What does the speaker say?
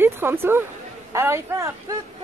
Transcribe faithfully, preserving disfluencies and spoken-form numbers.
Litres en dessous? Alors il fait à peu